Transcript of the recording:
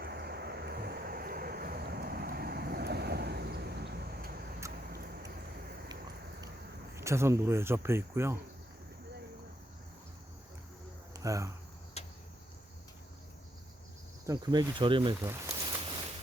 2차선 도로에 접해 있고요. 일단 금액이 저렴해서.